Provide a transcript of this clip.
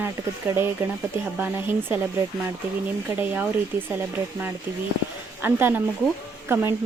ಕರ್ನಾಟಕದ ಕಡೆ ಗಣಪತಿ ಹಬ್ಬನ ಹೆಂಗೆ ಸೆಲೆಬ್ರೇಟ್ ಮಾಡ್ತೀವಿ, ನಿಮ್ಮ ಕಡೆ ಯಾವ ರೀತಿ ಸೆಲೆಬ್ರೇಟ್ ಮಾಡ್ತೀವಿ ಅಂತ ನಮಗೂ ಕಮೆಂಟ್.